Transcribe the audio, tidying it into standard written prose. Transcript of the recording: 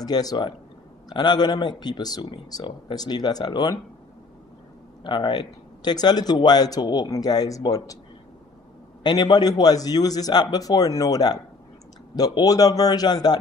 Guess what? I'm not gonna make people sue me, so let's leave that alone. All right, takes a little while to open, guys, but anybody who has used this app before know that the older versions that